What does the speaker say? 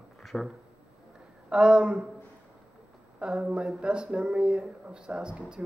For sure. My best memory of Saskatoon.